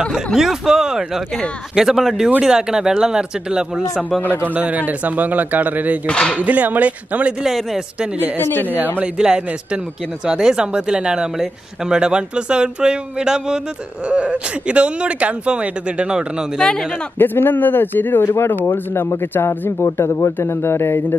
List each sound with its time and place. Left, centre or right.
0.1 s speech: centre
4.2 s a man's voice: left
4.6 s speech: right
6.0 s speech: centre
6.3 s speech: right
7.4 s a man's voice: centre
8.4 s a man's voice: left
8.7 s speech: right
9.0 s speech: centre
16.5 s speech: centre
17.2 s a man's voice: left
19.8 s a man's voice: left